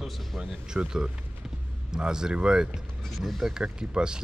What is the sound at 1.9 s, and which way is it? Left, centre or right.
Speech, centre.